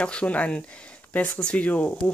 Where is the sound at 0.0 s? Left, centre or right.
Centre.